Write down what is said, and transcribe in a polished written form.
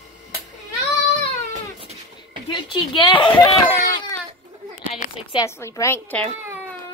No! Gucci gang! I just successfully pranked her.